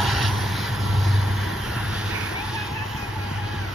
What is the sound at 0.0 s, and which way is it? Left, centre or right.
Vehicle, centre.